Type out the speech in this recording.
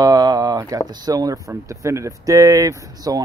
Got the cylinder from Definitive Dave.